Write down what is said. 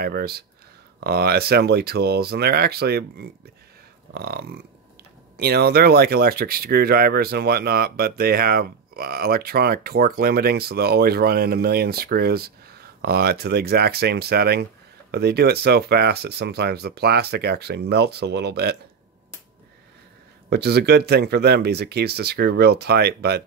Assembly tools, and they're actually, you know, they're like electric screwdrivers and whatnot, but they have electronic torque limiting, so they'll always run in a million screws to the exact same setting. But they do it so fast that sometimes the plastic actually melts a little bit, which is a good thing for them because it keeps the screw real tight. But